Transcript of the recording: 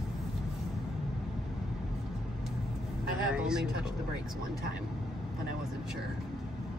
I have only touched the brakes one time when I wasn't sure.